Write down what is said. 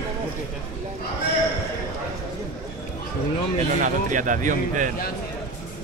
Συγγνώμη. Θέλω να δω 32-0.